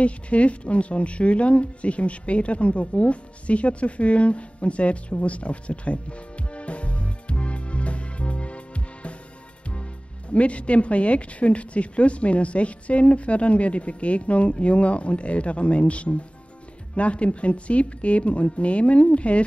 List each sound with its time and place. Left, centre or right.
0.0 s speech: left
10.3 s speech: left